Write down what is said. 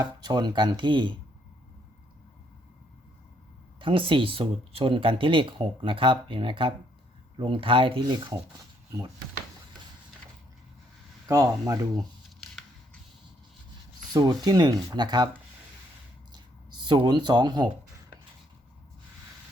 ชนกันที่ ทั้ง 4 สูตรชนกันที่เลข 6 นะครับ เห็นไหมครับ ลงท้ายที่เลข 6 หมด ก็มาดู สูตรที่ 1 นะครับ 026